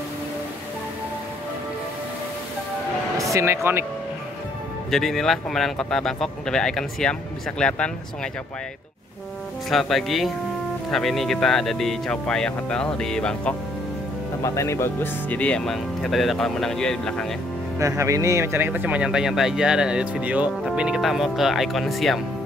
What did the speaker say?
Cineconik. Jadi inilah pemandangan kota Bangkok dari Icon Siam, bisa kelihatan Sungai Chao Phraya itu. Selamat pagi, hari ini kita ada di Chao Phraya Hotel di Bangkok. Tempatnya ini bagus, jadi emang ya tadi ada kolam renang juga di belakangnya. Nah, hari ini rencananya kita cuma nyantai-nyantai aja dan edit video, tapi ini kita mau ke Icon Siam.